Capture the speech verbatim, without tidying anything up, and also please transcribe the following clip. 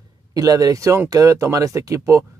y la dirección que debe tomar este equipo.